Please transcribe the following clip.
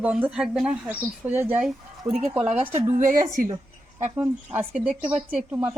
বন্ধ থাকবে না, এখন সোজা যাই। ওদিকে কলা গাছটা ডুবে গেছিলো, এখন আজকে দেখতে পাচ্ছি একটু মাথা।